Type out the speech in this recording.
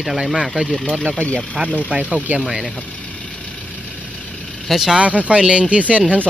อะไรมากก็หยุดรถแล้วก็เหยียบคลัตช์ลงไปเข้าเกียร์ใหม่นะครับ ช้าๆค่อยๆเล็งที่เส้นทั้ง